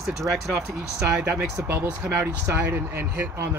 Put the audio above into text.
It directs it off to each side. That makes the bubbles come out each side and hit on the